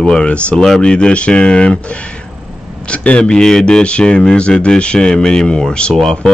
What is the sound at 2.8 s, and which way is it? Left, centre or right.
Speech, left.